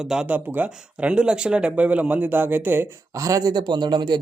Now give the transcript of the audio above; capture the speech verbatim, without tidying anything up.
దాదాపుగా రెండు లక్షల డెబ్బై వేల మంది దాకా అయితే అర్హత అయితే పొందడం అయితే.